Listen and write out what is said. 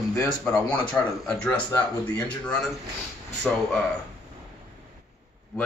This, but I want to try to address that with the engine running. So.